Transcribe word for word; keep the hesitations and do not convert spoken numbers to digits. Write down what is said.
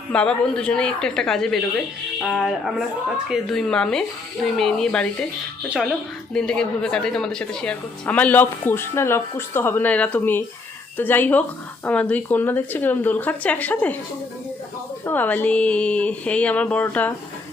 বাবা বোন দুজনেই একটু একটা কাজে বেরোবে, আর আমরা আজকে দুই মামে দুই মেয়ে নিয়ে বাড়িতে। তো চলো দিনটাকে এভাবে কাটাই, তোমাদের সাথে শেয়ার করছি। আমার লবকুশ না, লবকুশ তো হবে না, এরা তো মেয়ে। তো যাই হোক, আমার দুই কন্যা দেখছো কিরম দোল খাচ্ছে একসাথে। ও বাবালে, এই আমার বড়টা।